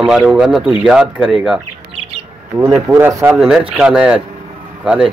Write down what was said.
मारूंगा ना, तू याद करेगा। तूने पूरा सब्ज मिर्च खाना है आज, खा ले।